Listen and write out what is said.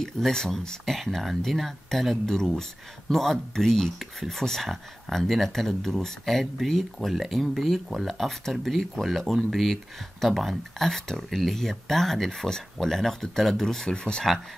Lessons، إحنا عندنا ثلاث دروس. نقط break في الفسحة، عندنا ثلاث دروس. At break ولا in break ولا after break ولا on break؟ طبعا after اللي هي بعد الفسحة، ولا هناخد الثلاث دروس في الفسحة؟